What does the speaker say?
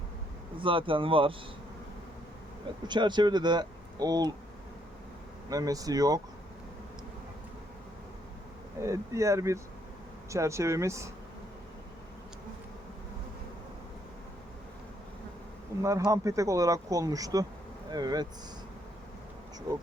Zaten var. Evet, bu çerçevede de oğul memesi yok. Evet, diğer bir çerçevemiz. Bunlar ham petek olarak konmuştu. Evet. Çok